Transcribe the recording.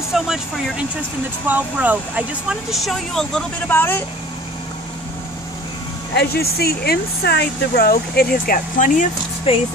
So much for your interest in the 12 Rogue. I just wanted to show you a little bit about it. As you see inside the Rogue, it has got plenty of space.